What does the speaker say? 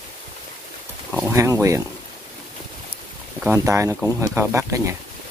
Hổ hán quyền. Con tay nó cũng hơi khó bắt cả nhà.